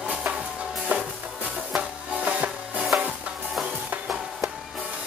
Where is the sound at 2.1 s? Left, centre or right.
Right.